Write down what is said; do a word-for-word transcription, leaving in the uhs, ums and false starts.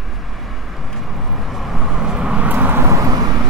(no speech)